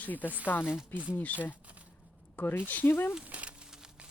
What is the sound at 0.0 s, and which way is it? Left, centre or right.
Speech, left.